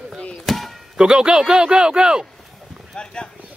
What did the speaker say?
Go, go, go, go, go, go!